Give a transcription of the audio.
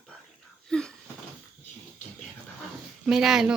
ไม่ได้ลูก